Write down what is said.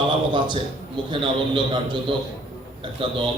আলামত আছে, মুখে না বললেও কার্যত একটা দল।